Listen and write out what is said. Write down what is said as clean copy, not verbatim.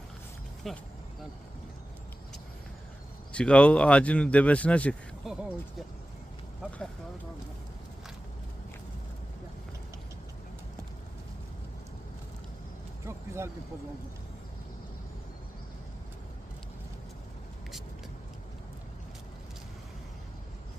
Çık ağacın tepesine çık. Oo, işte. Hakikaten doğru doğru. Gel. Çok güzel bir poz oldu.